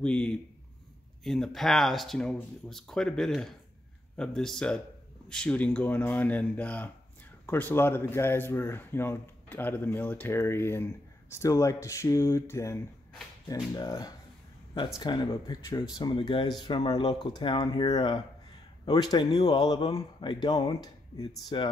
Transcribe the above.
We, in the past, you know, it was quite a bit of this shooting going on, and of course a lot of the guys were, you know, out of the military and still like to shoot, and that's kind of a picture of some of the guys from our local town here. I wished I knew all of them. I don't. It's